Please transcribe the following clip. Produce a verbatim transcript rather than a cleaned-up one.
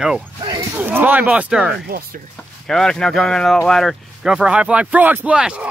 No. Spine buster. Buster. Chaotic now going onto that ladder. Going for a high flying frog splash.